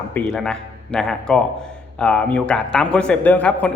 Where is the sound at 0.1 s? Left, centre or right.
Centre.